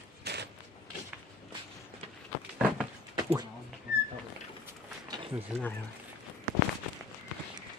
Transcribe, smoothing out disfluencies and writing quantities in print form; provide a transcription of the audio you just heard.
Ui. Như thế này thôi.